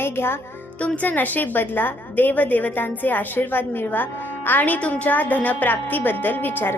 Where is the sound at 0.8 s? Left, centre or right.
Left.